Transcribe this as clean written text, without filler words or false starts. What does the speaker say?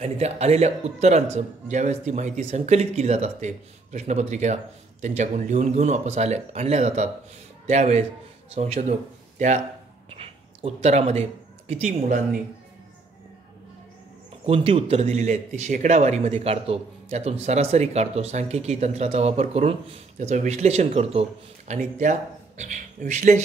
आणि त्या आलेल्या उत्तरांचं ज्यावेळेस ती माहिती संकलित केली जात असते, प्रश्नपत्रिका त्यांच्याकडून लिहून घेऊन वापस आणल्या जातात, त्यावेळेस संशोधक त्या उत्तरामध्ये किती मुलांनी कोणती उत्तरं दिलेली आहेत ती शेकडावारीमध्ये काढतो, त्यातून सरासरी काढतो, सांख्यिकी तंत्राचा वापर करून त्याचं विश्लेषण करतो आणि त्या विश्लेषण.